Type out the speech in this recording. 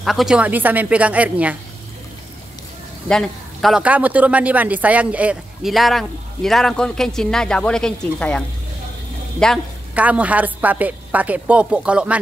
Aku cuma bisa memegang airnya. Dan kalau kamu turun mandi-mandi, sayang, dilarang kau kencing, nah, tidak boleh kencing, sayang. Dan kamu harus pakai popok kalau mandi.